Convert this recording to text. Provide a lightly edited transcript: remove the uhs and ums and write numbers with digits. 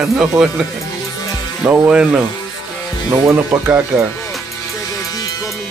No bueno. No bueno. No bueno pa' caca.